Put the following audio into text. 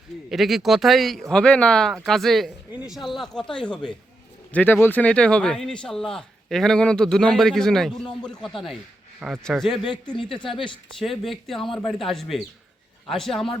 এটা কি কথাই হবে না কাজে? ইনশাল্লাহ কথাই হবে। যেটা বলছেন এটাই হবে? হ্যাঁ, ইনশাল্লাহ। এখানে কোনো তো দু নম্বরে কিছু নাই? দু নম্বরের কথা নাই। আচ্ছা। যে ব্যক্তি নিতে চাইবে সে ব্যক্তি আমার বাড়িতে আসবে, আসে আমার।